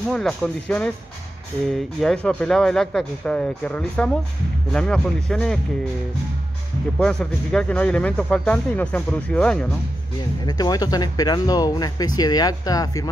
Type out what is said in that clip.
En las condiciones, y a eso apelaba el acta que realizamos, en las mismas condiciones que puedan certificar que no hay elementos faltantes y no se han producido daño, ¿no? Bien, en este momento están esperando una especie de acta firmada.